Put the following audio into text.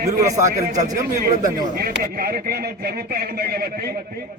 మీరు కూడా సహకరించాల్సిందిగా మీరు కూడా ధన్యవాదాలు. కార్యక్రమాలు జరుగుతూ ఉన్నాయి కాబట్టి.